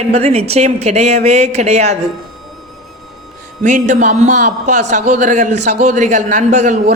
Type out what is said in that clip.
என்பது நிச்சயம் கிடையவே கிடையாது. மீண்டும் அம்மா, அப்பா, சகோதரர்கள், சகோதரிகள், நண்பர்கள்,